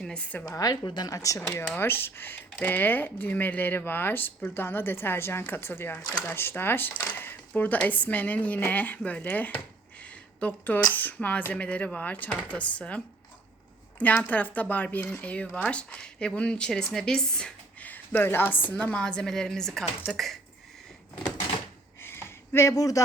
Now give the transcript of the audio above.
Makinesi var. Buradan açılıyor ve düğmeleri var. Buradan da deterjan katılıyor arkadaşlar. Burada Esme'nin yine böyle doktor malzemeleri var, çantası. Yan tarafta Barbie'nin evi var ve bunun içerisine biz böyle aslında malzemelerimizi kattık. Ve burada